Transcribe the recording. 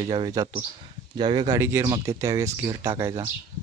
ज्यावेळेस जातो, ज्यावेळी गाडी गेअर मागते त्यावेळेस गेअर टाकायचा.